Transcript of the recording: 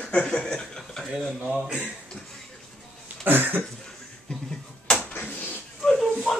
Hell no. What the fuck?